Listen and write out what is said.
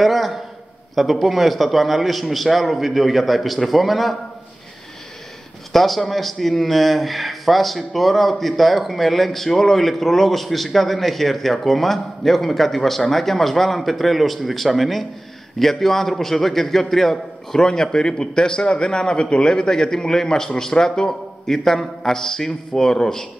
Θα το πούμε, θα το αναλύσουμε σε άλλο βίντεο για τα επιστρεφόμενα. Φτάσαμε στην φάση τώρα ότι τα έχουμε ελέγξει όλα. Ο ηλεκτρολόγος φυσικά δεν έχει έρθει ακόμα. Έχουμε κάτι βασανάκια, μας βάλαν πετρέλαιο στη δεξαμενή, γιατί ο άνθρωπος εδώ και 2-3 χρόνια, περίπου 4, δεν άναβε το λέβητα, γιατί μου λέει Μαστροστράτο ήταν ασύμφορος.